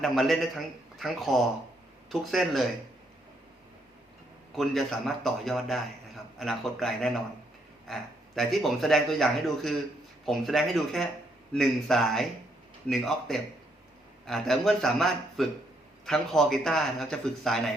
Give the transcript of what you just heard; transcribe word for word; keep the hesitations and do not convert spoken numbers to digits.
นำมาเล่นได้ทั้งทั้งคอทุกเส้นเลย คุณจะสามารถต่อยอดได้นะครับ อนาคตไกลแน่นอนอ่าแต่ที่ผมแสดงตัวอย่างให้ดูคือ ผมแสดงให้ดูแค่ หนึ่ง สายหนึ่ง octave อ่าแต่เมื่อสามารถฝึกทั้งคอกีตาร์นะครับ จะฝึกสายไหน